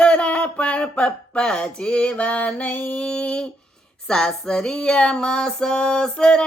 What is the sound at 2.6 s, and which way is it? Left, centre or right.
Female singing, left.